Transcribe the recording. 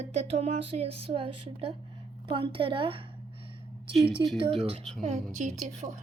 De Tomaso yazısı var şurada. Pantera GT4. GT4. Evet, GT4.